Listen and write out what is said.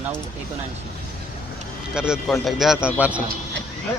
979. करतात कॉन्टॅक्ट, द्या आता पार्सल.